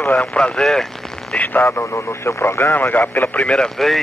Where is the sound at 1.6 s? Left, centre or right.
Left.